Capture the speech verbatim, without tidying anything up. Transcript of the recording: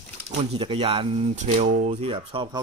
คนขี่จักรยาน trail ที่แบบชอบเข้า